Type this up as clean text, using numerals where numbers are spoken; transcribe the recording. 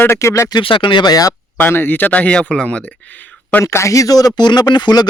टक्के black thrips आक्रमण हे बघा, या पान याच्यात आहे या फुलामध्ये, पण काही जो पूर्णपणे फुलं.